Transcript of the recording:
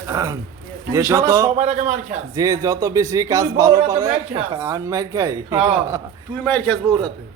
যে যত সবার আগে মার খাস। যে যত বেশি কাজ ভালো পারে, আমি মাইর খাই। হ্যাঁ, তুই মার খাস বউরাতে।